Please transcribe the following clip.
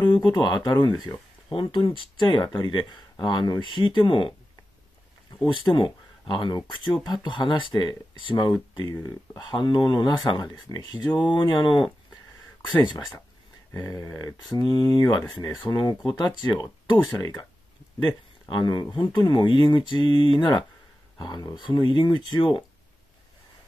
ることは当たるんですよ。本当にちっちゃい当たりで、引いても、押しても、口をパッと離してしまうっていう反応のなさがですね、非常に苦戦しました。次はですね、その子たちをどうしたらいいか。で、本当にもう入り口なら、その入り口を